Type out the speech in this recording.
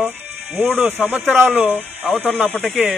3 సంవత్సరాలు అవుతున్నప్పటికీ.